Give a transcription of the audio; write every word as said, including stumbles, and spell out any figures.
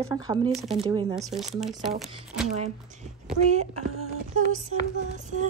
Different companies have been doing this recently. So anyway, three of those sunglasses.